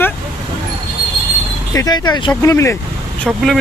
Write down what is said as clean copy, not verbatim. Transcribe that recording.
এটা সবগুলো মিলে।